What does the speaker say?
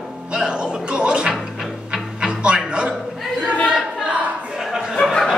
Well, good. I know. Who's a cut?